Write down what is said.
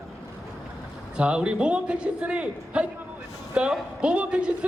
자, 우리 모범택시 3 화이팅 한번 외쳐볼까요? 모범택시 3.